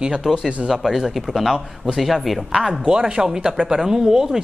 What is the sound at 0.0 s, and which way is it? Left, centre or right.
A woman's voice, centre.